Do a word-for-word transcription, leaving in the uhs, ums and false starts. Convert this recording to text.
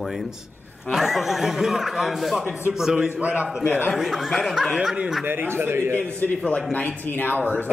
Planes. And I was supposed to pick him up, so I'm fucking super So we- pissed right off the bat. I haven't even met him yet. We haven't even met each other I'm sitting in yet. Kansas City for like nineteen hours.